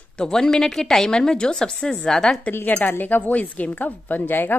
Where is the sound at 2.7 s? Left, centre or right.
Left.